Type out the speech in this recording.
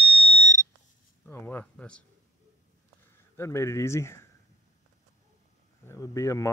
Oh wow, nice. That made it easy. That would be a